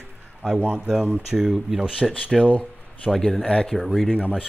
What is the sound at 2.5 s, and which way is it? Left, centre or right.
Speech, left.